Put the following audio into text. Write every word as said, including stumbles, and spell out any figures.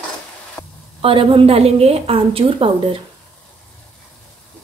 और अब हम डालेंगे आमचूर पाउडर।